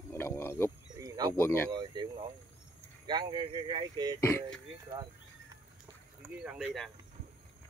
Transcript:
Bắt đầu rút quần nha. Gắn cái kia lên. Cái răng đi nè.